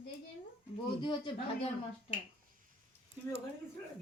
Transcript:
বৌদি হচ্ছে ভাজার মাস্টার। তুমি ওখানে গেছিলে?